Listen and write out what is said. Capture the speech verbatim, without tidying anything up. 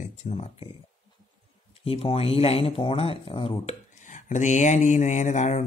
H എന്ന് mark ചെയ്യുക. ഈ പോ ഈ ലൈന് പോണ റൂട്ട്. അടുത്ത് A and E നേരെ താഴെ.